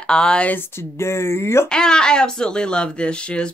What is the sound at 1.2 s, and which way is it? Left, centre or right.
Speech, left.